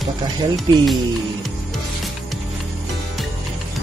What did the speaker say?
Napaka-healthy.